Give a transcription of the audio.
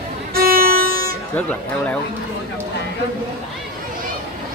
Rất là khéo léo.